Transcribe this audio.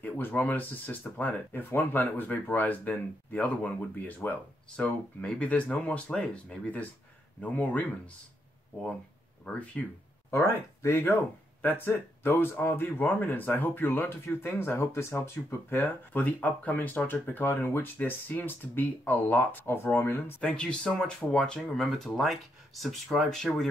It was Romulus' sister planet. If one planet was vaporized, then the other one would be as well. So maybe there's no more slaves. Maybe there's no more Remans. Or very few. Alright, there you go. That's it. Those are the Romulans. I hope you learned a few things. I hope this helps you prepare for the upcoming Star Trek Picard, in which there seems to be a lot of Romulans. Thank you so much for watching. Remember to like, subscribe, share with your